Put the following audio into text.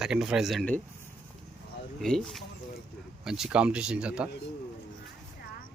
Second prize అండి. ఇది మంచి కాంపిటీషన్ జత.